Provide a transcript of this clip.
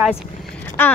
Guys.